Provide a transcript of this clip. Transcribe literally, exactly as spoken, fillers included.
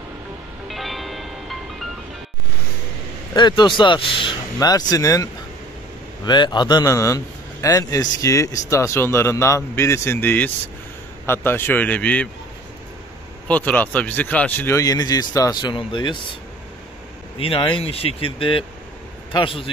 Evet dostlar, Mersin'in ve Adana'nın en eski istasyonlarından birisindeyiz. Hatta şöyle bir fotoğrafta bizi karşılıyor. Yenice istasyonundayız. Yine aynı şekilde Tarsus